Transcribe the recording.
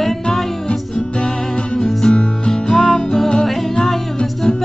And IU is the best. Hoppo and IU is the